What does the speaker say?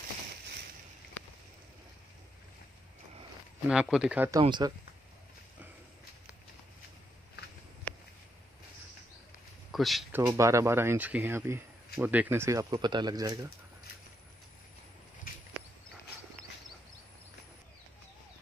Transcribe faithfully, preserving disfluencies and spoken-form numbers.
मैं आपको दिखाता हूँ सर, कुछ तो बारह बारह इंच की हैं अभी, वो देखने से आपको पता लग जाएगा।